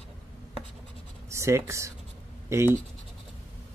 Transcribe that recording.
6, 8.